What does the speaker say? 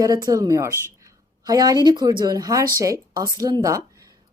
Yaratılmıyor. Hayalini kurduğun her şey aslında